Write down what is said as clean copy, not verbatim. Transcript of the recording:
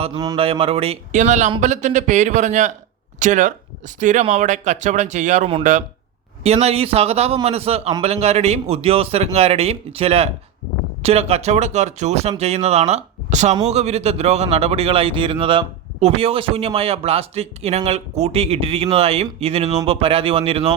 ഭാഗത്തുനിന്നുണ്ടായ മറുപടി. എന്നാൽ അമ്പലത്തിന്റെ പേര് പറഞ്ഞ് ചിലർ സ്ഥിരം അവിടെ കച്ചവടം ചെയ്യാറുമുണ്ട്. എന്നാൽ ഈ സഹതാപ മനസ്സ് അമ്പലങ്കാരുടെയും ഉദ്യോഗസ്ഥർക്കാരുടെയും ചില ചില കച്ചവടക്കാർ ചൂഷണം ചെയ്യുന്നതാണ് സമൂഹവിരുദ്ധ ദ്രോഹ നടപടികളായി തീരുന്നത്. ഉപയോഗശൂന്യമായ പ്ലാസ്റ്റിക് ഇനങ്ങൾ കൂട്ടിയിട്ടിരിക്കുന്നതായും ഇതിനു മുമ്പ് പരാതി വന്നിരുന്നു.